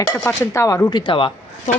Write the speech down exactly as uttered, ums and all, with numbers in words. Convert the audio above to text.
একটা পাচ্ছেন তাওয়া, রুটি তাওয়া।